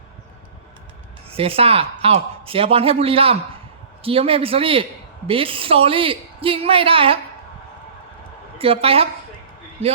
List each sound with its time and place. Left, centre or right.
1.3 s speech: right
8.5 s speech: right